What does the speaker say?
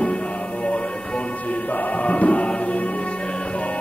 Amore concita animus.